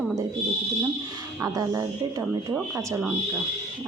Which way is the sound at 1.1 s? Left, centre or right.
Centre.